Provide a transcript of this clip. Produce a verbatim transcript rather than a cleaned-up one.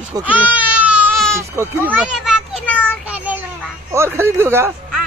इसको क्रीम इसको क्रीम बाकी ना और खरीद लूंगा। और खरीद लूंगा।